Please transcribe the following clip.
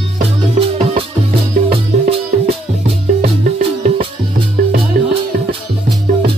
(no speech)